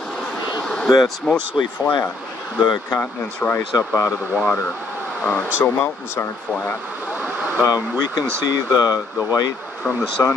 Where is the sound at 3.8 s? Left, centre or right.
Left.